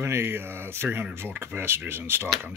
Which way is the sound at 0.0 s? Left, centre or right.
Right.